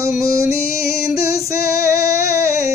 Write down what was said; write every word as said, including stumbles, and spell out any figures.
नींद से।